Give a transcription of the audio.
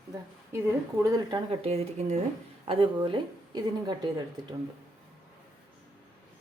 ഇതിൽ കൂടുതലിട്ടാണ് കട്ട് ചെയ്തിരിക്കുന്നത്. അതുപോലെ ഇതിനും കട്ട് ചെയ്തെടുത്തിട്ടുണ്ട്.